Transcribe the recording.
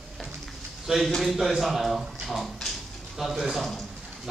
所以这边对上来哦，好，这样对上来。